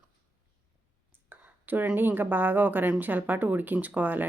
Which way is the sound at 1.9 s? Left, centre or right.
Right.